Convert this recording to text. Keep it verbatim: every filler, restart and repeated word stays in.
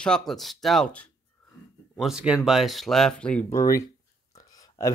Chocolate Stout, once again by Schlafly Brewery. I've